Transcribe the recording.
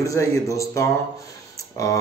जाइए दोस्तों।